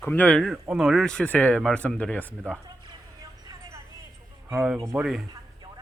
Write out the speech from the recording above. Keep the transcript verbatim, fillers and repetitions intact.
금요일 오늘 시세 말씀드리겠습니다. 아이고, 머리.